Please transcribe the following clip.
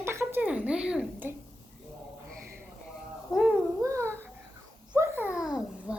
따갑진 않아요, 여러분들. 오, 와, 와, 와.